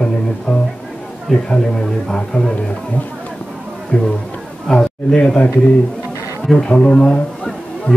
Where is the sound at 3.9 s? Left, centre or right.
Centre.